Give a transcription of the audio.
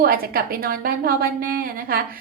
อาจจะกลับไปนอนบ้านพ่อบ้านแม่นะคะ